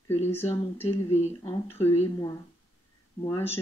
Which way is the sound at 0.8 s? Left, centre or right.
Centre.